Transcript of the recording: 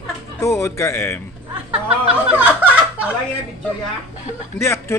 Tuod ka, M. Oo, wala yung video ya. Hindi, actually.